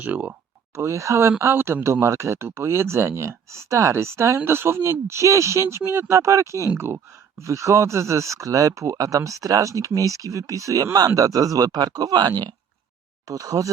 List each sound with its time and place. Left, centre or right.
0.0 s speech: right
0.8 s speech: right
13.2 s speech: right